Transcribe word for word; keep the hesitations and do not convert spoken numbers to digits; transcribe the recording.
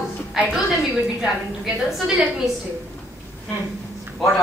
I told them we would be traveling together, so they let me stay. Hmm. What?